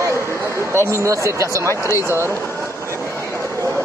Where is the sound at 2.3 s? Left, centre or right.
Left.